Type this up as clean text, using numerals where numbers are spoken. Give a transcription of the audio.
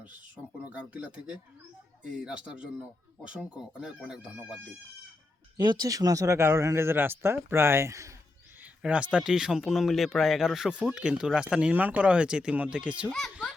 সম্পূর্ণ গারোটিলা থেকে এই রাস্তার জন্য অসংখ্য অনেক অনেক ধন্যবাদ দিই। এই হচ্ছে সোনাছড়া গারো রেঞ্জের রাস্তা। প্রায় রাস্তাটি সম্পূর্ণ মিলে প্রায় 1100 ফুট, কিন্তু রাস্তা নির্মাণ করা হয়েছে ইতিমধ্যে কিছু।